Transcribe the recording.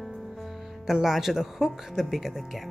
The larger the hook, the bigger the gap.